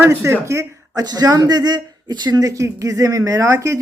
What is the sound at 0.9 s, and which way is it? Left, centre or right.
Speech, right.